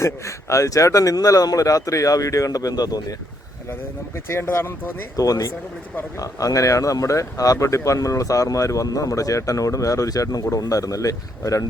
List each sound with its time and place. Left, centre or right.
0.0 s speech: left
3.7 s speech: left
5.1 s speech: left